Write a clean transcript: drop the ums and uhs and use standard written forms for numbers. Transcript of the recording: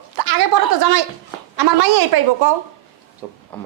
তা আগে পরে তো জামাই আমার মাইয়াই পাইবো কও। চুপ। আম্মা।